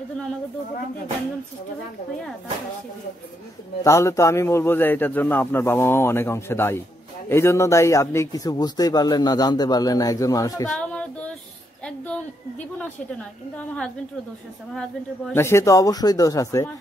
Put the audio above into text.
এই জন্য আমাকে দু প্রকৃতি গ্যাঞ্জাম সৃষ্টি হইয়া তারপর সে বিয়ে করছে। তাহলে তো আমি বলবো যে এটার জন্য আপনার বাবা মা অনেক অংশে দায়ী। এই জন্য দায়ী, আপনি কিছু বুঝতেই পারলেন না, জানতে পারলেন না একজন মানুষকে। বাবা মার দোষ একদম দিব না সেটা নয়, কিন্তু আমার হাজবেন্ডেরও দোষ আছে। আমার হাজবেন্ডের বয়স না, সে তো অবশ্যই দোষ আছে।